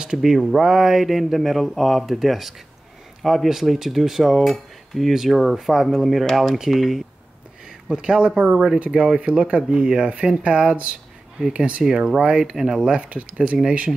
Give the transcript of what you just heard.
To be right in the middle of the disc. Obviously, to do so, you use your 5mm Allen key. With caliper ready to go, if you look at the fin pads, you can see a right and a left designation.